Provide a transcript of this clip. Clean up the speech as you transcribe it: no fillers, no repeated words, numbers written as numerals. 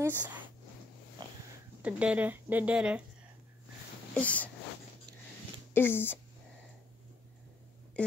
The is.